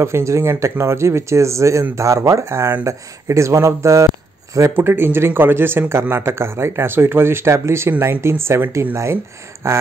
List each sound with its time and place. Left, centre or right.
0.0 s speech: right
4.7 s speech: right